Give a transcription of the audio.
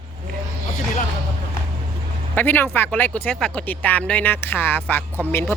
เอาคลิปนี้ลาไปก่อนครับ ไปพี่น้องฝากกดไลค์กดแชร์ฝากกดติดตามด้วยนะคะ ฝากคอมเมนต์เพื่อ